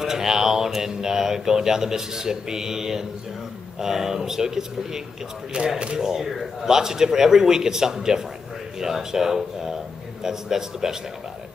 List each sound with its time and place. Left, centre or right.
0.0 s speech: centre
5.5 s speech: right
5.9 s speech: centre